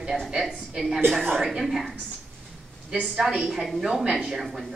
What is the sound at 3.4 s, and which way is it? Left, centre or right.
Speech, centre.